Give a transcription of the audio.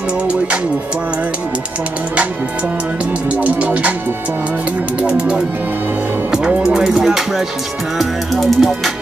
Know what you will find, you will find, you will find, you will find, you will find, you will find. Don't waste your precious time.